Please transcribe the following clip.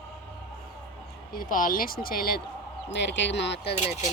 ఇది పాలినేషన్ చేయలేదు, బీరకాయ మోతాదులో.